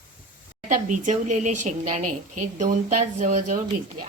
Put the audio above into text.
आता भिजवलेले शेंगदाणे हे 2 तास जवळजवळ भिजले.